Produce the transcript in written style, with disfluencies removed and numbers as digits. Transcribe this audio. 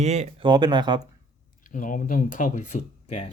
นี้ล้อเป็นอะไรครับ ล้อมันต้องเข้าไปสุดแกน